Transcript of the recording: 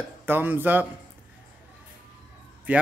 Thumbs up. If you